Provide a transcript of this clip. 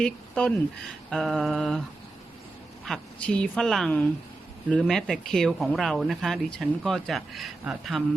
ริกต้น ผักชีฝรั่ง หรือแม้แต่เคลของเรานะคะ ดิฉันก็จะ ทำ